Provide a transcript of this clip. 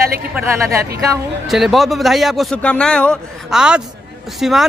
विद्यालय की प्रधानाध्यापिका हूँ। चलिए, बहुत बहुत बधाई आपको, शुभकामनाएं हो। आज सिवान।